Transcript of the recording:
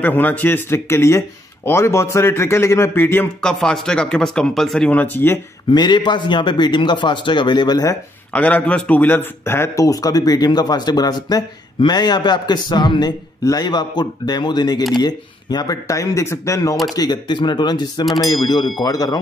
पे होना चाहिए इस ट्रिक के लिए। और भी बहुत सारे ट्रिक है, लेकिन मैं पेटीएम का फास्टैग आपके पास कंपलसरी होना चाहिए। मेरे पास यहाँ पे पेटीएम का फास्टैग अवेलेबल है। अगर आपके पास टू व्हीलर है तो उसका भी पेटीएम का फास्टैग बना सकते हैं। मैं यहाँ पे आपके सामने लाइव आपको डेमो देने के लिए यहाँ पे टाइम देख सकते हैं 9:31 हो रहे हैं, जिससे मैं ये वीडियो रिकॉर्ड कर रहा हूँ।